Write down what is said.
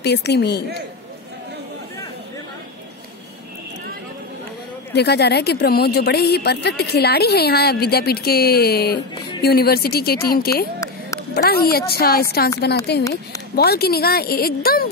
Paisley made. देखा जा रहा है कि प्रमोद जो बड़े ही परफेक्ट खिलाड़ी हैं यहाँ विद्यापीठ के यूनिवर्सिटी के टीम के, बड़ा ही अच्छा स्टांस बनाते हुए बॉल की निगाह एकदम।